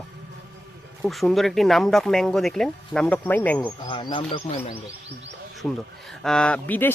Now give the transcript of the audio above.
খুব সুন্দর একটি নামডক ম্যাঙ্গো দেখলেন, নামডক মাই ম্যাঙ্গো। হ্যাঁ, নামডক মাই ম্যাঙ্গো। সুন্দর। বিদেশ।